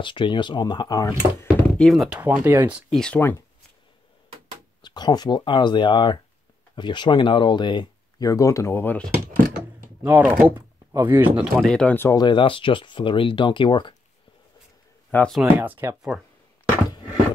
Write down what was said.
Strenuous on the arm. Even the 20 ounce Estwing, as comfortable as they are, if you're swinging that all day, you're going to know about it. Not a hope of using the 28 ounce all day. That's just for the real donkey work. That's the only thing that's kept for.